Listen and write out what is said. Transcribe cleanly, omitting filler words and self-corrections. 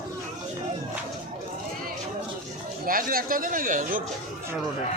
Bike রাস্তাতে নাকি road? রোডে।